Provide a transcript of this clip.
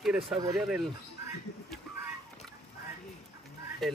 Quiere saborear el